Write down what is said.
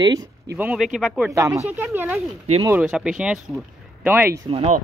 E vamos ver quem vai cortar, mano. Essa peixinha aqui é minha, né, gente? Demorou, essa peixinha é sua. Então é isso, mano, ó.